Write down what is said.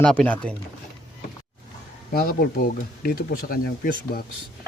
Hanapin natin. Mga kapulpog, dito po sa kanyang fuse box,